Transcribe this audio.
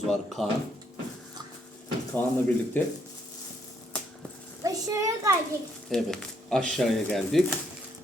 Var Kaan. Kaan'la birlikte Aşağıya geldik. Evet, aşağıya geldik.